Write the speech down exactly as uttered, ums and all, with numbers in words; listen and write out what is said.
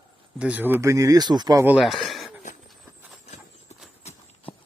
Десь в глибині лісу впав Олег.